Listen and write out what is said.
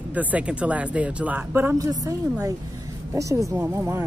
The second to last day of July. But I'm just saying, like, that shit was blowing my mind.